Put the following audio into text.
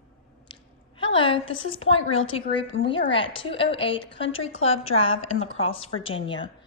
Hello, this is Point Realty Group, and we are at 208 Country Club Drive in LaCrosse, Virginia.